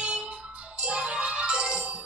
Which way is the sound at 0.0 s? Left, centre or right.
Right.